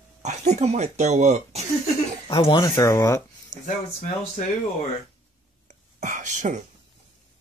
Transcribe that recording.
I think I might throw up. I want to throw up. Is that what smells too, or? Oh, shut up.